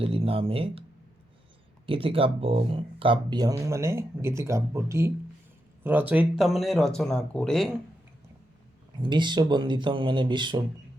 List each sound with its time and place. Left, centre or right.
0.0 s speech: right
1.9 s speech: centre
9.0 s speech: centre